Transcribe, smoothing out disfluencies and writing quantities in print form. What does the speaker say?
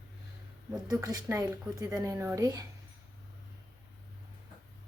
ಮುದ್ದು ಕೃಷ್ಣ ಇಲ್ಲಿ ಕೂತಿದ್ದಾನೆ ನೋಡಿ.